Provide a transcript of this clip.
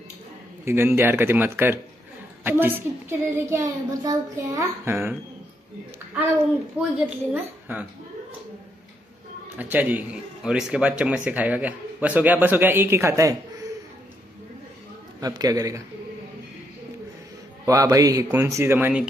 ही गंदी हरकतें मत कर। अच्छी। चम्मच कितने लेके आया, बताओ क्या? हाँ। अरे वो पोळी घेतली ना। हाँ, अच्छा जी, और इसके बाद चम्मच से खाएगा क्या? बस हो गया, बस हो गया, एक ही खाता है। अब क्या करेगा? वाह भाई, ये कौन सी जमाने।